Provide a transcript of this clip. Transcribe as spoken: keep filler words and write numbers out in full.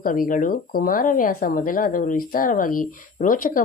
ಕವಿಗಳು, ಕುಮಾರವ್ಯಾಸ ಮೊದಲಾದವರು ವಿಸ್ತಾರವಾಗಿ ರೋಚಕ.